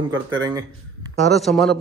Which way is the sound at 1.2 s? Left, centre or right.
Centre.